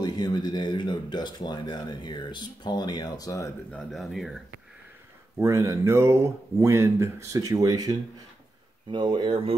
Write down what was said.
Humid today. There's no dust flying down in here. It's polleny outside, but not down here. We're in a no wind situation. No air movement.